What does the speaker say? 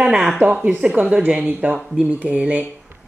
Nato il secondogenito di Michele.